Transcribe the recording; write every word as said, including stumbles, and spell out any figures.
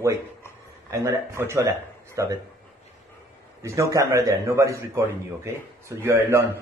Wait, I'm gonna... Pochola, stop it. There's no camera there. Nobody's recording you, okay? So you're alone.